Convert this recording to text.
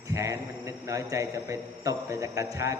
แค้นมันนึกน้อยใจจะไปตบไปจะกระชาก